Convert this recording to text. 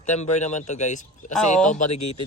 September naman to guys. Kasi ito variegated.